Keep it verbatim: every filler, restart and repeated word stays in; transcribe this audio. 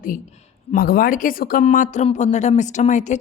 మగవాడికి సుఖం మాత్రం పొందడం ఇష్టమైతే.